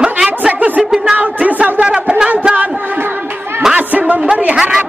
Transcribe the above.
Mengeksekusi penalti saudara penonton, masih memberi harapan.